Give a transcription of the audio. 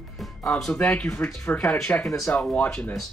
So thank you for kind of checking this out and watching this.